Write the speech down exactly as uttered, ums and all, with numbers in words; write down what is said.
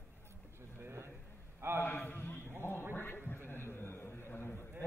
Ah, le grand Great Pretender.